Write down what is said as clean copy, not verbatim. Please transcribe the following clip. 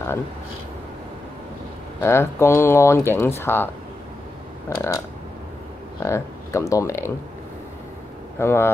啊，公安警察係啦，係啊，咁多名，咁啊。